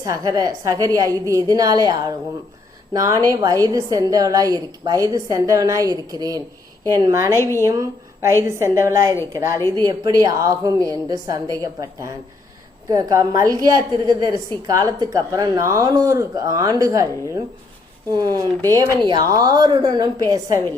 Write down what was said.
சகரியா, இது எதினாலே ஆகும்? நானே வயது சென்றவனாய் இருக்கிறேன், என் மனைவியும் வயது சென்றவளாய் இருக்கிறாள், இது எப்படி ஆகும் என்று சந்தேகப்பட்டான். மல்கியா தீர்க்கதரிசி காலத்துக்கு அப்புறம் 400 ஆண்டுகள் தேவன் யாருடனும் பேசவில்லை.